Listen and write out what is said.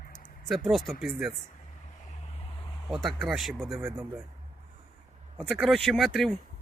Це просто піздець. Отак краще буде видно, блядь. Оце, коротше, метрів.